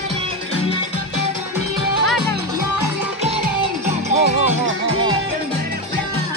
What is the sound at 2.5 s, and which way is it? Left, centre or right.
Music, centre.